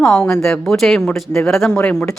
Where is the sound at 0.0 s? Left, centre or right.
Centre.